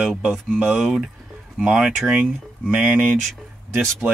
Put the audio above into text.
Both mode, monitoring, manage, display.